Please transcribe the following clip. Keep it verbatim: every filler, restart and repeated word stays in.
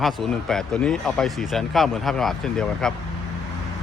ห้าศูนย์หนึ่งแปด ตัวนี้เอาไป สี่แสนเก้าหมื่นห้าพัน บาทเช่นเดียวกันครับ